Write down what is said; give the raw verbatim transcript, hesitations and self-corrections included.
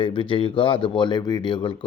ചെയ്യുക. അതുപോലെ വീഡിയോകൾക്ക്.